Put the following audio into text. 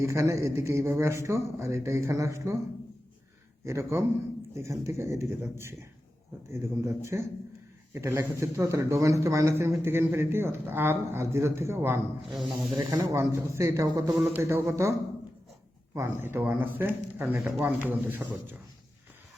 এখানে এদিকে এইভাবে আসলো, আর এটা এখানে আসলো এরকম, এখান থেকে এদিকে যাচ্ছে, এরকম যাচ্ছে। এটা লেখচিত্র। তাহলে ডোমেন হচ্ছে মাইনাস ইনফিনিটি থেকে ইনফিনিটি, অর্থাৎ আর, আর জিরো থেকে ওয়ান, কারণ আমাদের এখানে ওয়ান আছে। এটাও কত বলতো? এটাও কত? ওয়ান। এটা ওয়ান আছে, কারণ এটা ওয়ান পর্যন্ত সর্বোচ্চ।